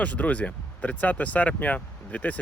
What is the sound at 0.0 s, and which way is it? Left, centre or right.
Speech, left.